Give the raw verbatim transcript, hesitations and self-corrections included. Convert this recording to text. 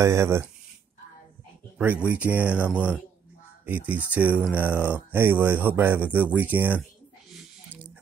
Have a great weekend. I'm gonna eat these two. Now, anyway, hope I have a good weekend.